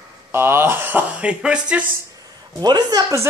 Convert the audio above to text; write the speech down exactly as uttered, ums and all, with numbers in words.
Uh, he was just... What is that position?